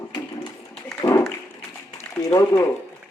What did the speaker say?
ఈరోజు.